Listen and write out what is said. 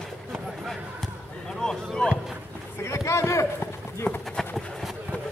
Хорош, все. С игроками!